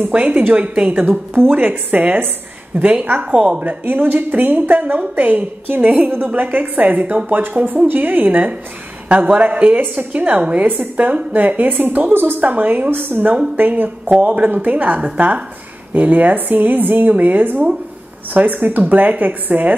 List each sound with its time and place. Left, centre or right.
0.4 s a woman's voice: right
3.3 s a woman's voice: right
3.8 s a woman's voice: right